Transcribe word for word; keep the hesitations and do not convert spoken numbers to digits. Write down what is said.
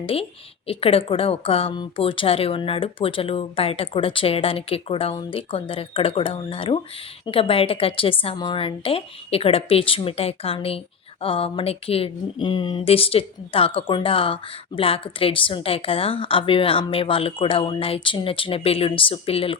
ఇక్కడ కూడా ఒక పూజారి ఉన్నాడు. పూజలు బయట కూడా చేయడానికి కూడా ఉంది. కొందరు ఇక్కడ కూడా ఉన్నారు. ఇంకా బయటకు వచ్చేసాము అంటే ఇక్కడ పీచు మిఠాయి కానీ, మనకి దిష్టి తాకకుండా బ్లాక్ థ్రెడ్స్ ఉంటాయి కదా, అవి అమ్మే వాళ్ళు కూడా ఉన్నాయి. చిన్న చిన్న బెలూన్స్ పిల్లలు.